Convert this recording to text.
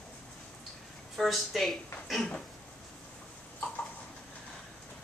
First date.